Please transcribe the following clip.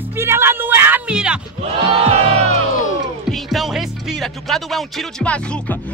Ela não é a mira. Então respira, que o Prado é um tiro de bazuca.